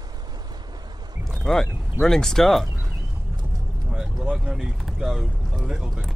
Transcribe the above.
Right, running start. Right, well I can only go a little bit.